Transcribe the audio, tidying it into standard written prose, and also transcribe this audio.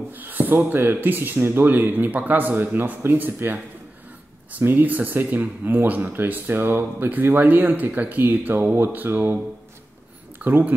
Сотые, тысячные доли не показывает, но в принципе смириться с этим можно. То есть эквиваленты какие-то от крупных.